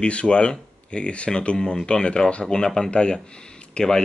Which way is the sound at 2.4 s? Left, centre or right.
Centre.